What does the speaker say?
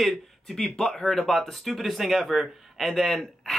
To be butthurt about the stupidest thing ever and then